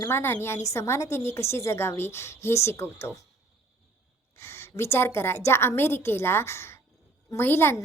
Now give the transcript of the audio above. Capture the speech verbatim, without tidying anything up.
सन्मानाने आणि समानतेने कसे जगावे हे शिकवतो. विचार करा, ज्या अमेरिकेला महिलांना.